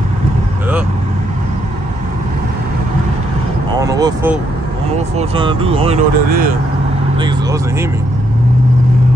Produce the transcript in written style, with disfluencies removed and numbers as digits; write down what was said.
Yeah. I don't know what folk trying to do. I don't even know what that is. I think it's us and Hemi.